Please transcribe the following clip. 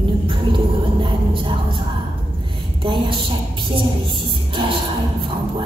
Une pluie de grenades nous arrosera. Derrière chaque pierre ici se cachera une framboise.